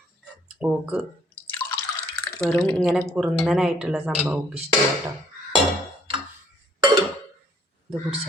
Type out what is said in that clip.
ഓക്ക് വെറും ഇങ്ങനെ കുറുന്നനായിട്ടുള്ള സംഭവം ഓക്ക് ഇഷ്ടമാണ് കേട്ടോ. ഇത് കുടിച്ച.